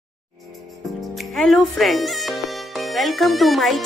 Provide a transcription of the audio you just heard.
Hello friends, welcome to my